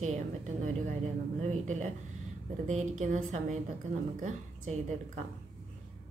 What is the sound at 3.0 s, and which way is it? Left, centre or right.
A woman's voice, right.